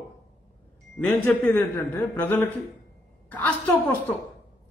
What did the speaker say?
నేను చెప్పేది ఏంటంటే ప్రజలకి కాస్తో కోస్తో.